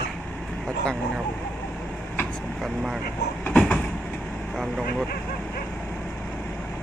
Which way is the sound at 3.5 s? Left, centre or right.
Centre.